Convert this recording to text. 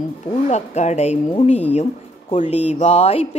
புழக்கடை முனியும் கொள்ளிவாய்.